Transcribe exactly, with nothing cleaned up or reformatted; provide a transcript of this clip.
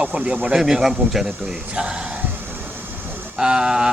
คนเดียวบ่ได้ ให้มีความภูมิใจในตัวเอง ใช่อ่า.